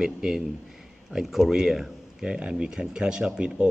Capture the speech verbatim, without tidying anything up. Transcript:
In in Korea, okay, and we can catch up with.